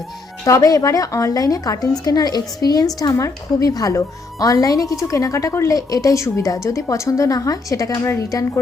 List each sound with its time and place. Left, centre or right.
0.4 s a woman's voice: left